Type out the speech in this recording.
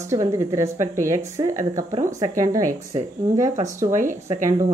First வந்து with respect to X, அதுக்கப்புறம் செகண்டும் x. இங்கே ஃபஸ்ட்டு ஒய், செகண்டும்.